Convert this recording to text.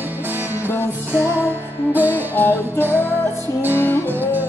饱尝被爱的滋味。